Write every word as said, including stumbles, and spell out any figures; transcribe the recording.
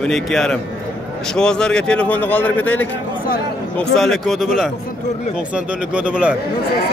O'n ikki yarim. Ishqibozlarga telefonni qoldirib ketaylik. To'qsonlik kodi bilan. To'qson to'rtlik kodi bilan.